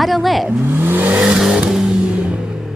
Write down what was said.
Live.